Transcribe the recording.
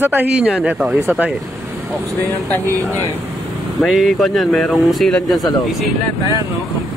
Sa tahi niyan, ito, yung sa tahi. Ox din ang tahi niya eh. May kwan yan, merong sealant dyan sa loob. Isilan, ayan no.